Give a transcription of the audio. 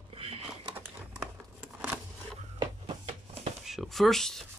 So first,